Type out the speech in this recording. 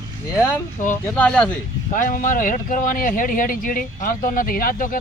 એમ? તો. કેટલા આલ્યા છે? કાયમ અમારો હેડ કરવાની હેડી હેડી ચીડી આવતો નથી આજ તો કે.